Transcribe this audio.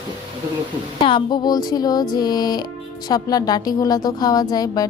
এতগুলো ফুল। আব্বু বলছিল যে শাপলার ডাঁটিগুলা তো খাওয়া যায়, বাট